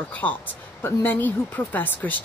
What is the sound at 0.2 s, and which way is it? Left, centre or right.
Speech, left.